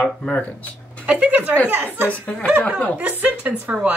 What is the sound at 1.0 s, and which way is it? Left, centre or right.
Speech, right.